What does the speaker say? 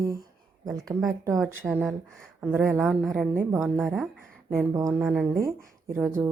Welcome back to our channel. అందరూ ఎలా ఉన్నారండి? బాగున్నారా? నేను బాగున్నానండి. ఈరోజు.